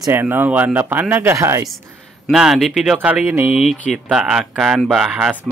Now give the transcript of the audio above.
channel Wanda Panda guys. Nah, di video kali ini kita akan bahas.